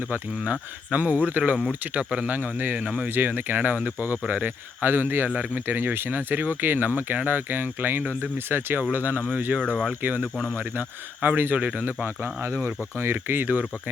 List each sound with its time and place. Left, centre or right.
0.9 s speech: right
12.0 s speech: right
13.5 s speech: right